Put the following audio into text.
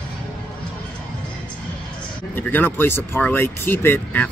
If you're going to place a parlay, keep it at